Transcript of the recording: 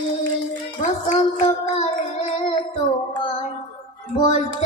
বসন্তকালে তোমায় বলতে।